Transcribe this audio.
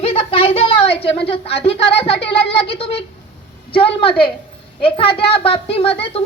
विविध कायदे लावायचे, म्हणजे अधिकारासाठी लढला की तुम्ही जेलमध्ये, एखाद्या बाबतीमध्ये तुम्ही.